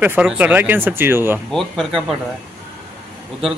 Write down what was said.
पे फर्क पड़ रहा है क्या इन सब चीज़ों का? बहुत फर्क पड़ रहा है उधर।